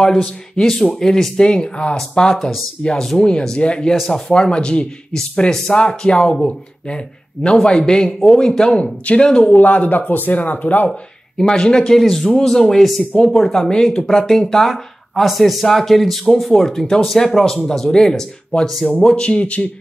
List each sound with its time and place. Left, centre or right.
0.6 s speech: centre
9.5 s speech: left
10.9 s speech: centre
13.1 s speech: centre